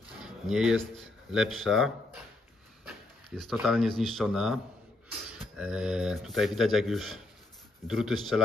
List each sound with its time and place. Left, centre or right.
0.2 s a sound: centre
0.9 s speech: centre
3.3 s speech: centre
5.6 s speech: centre